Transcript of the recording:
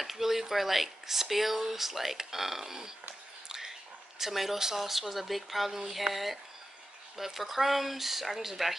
Really for like spills, like tomato sauce was a big problem we had. But for crumbs, I can just vacuum.